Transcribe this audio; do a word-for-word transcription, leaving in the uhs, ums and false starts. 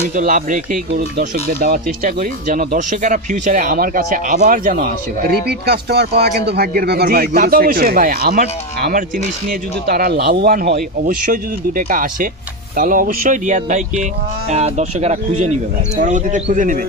সীমিত লাভ রেখেই গরুর দর্শকদের দেওয়ার চেষ্টা করি, যেন দর্শকেরা ফিউচারে আমার কাছে আবার যেন আসে ভাই। রিপিট কাস্টমার পাওয়া কিন্তু ভাগ্যের ব্যাপার ভাই। জি, তা তো অবশ্যই ভাই। আমার আমার জিনিস নিয়ে যদি তারা লাভবান হয়, অবশ্যই যদি দু টাকা আসে তাহলে অবশ্যই রিয়াদ ভাইকে আহ, দর্শকেরা খুঁজে নিবে ভাই। পরবর্তীতে খুঁজে নেবে।